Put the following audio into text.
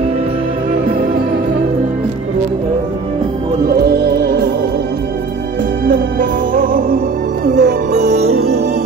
រួមអើយនួនល្អនឹងបងលោកមើល។